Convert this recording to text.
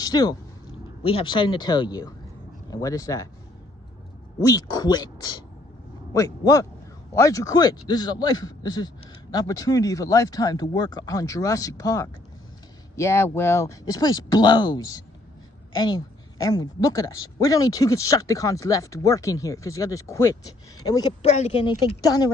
Still, we have something to tell you. And what is that? We quit. Wait, what? Why'd you quit? This is an opportunity of a lifetime to work on Jurassic Park. Yeah, well, this place blows. And look at us. We're the only two Constructicons left working here because the others quit. And we can barely get anything done around.